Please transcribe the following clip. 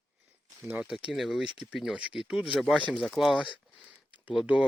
На отакі невеличкі пеньочки. І тут вже бачимо, заклалась плодова.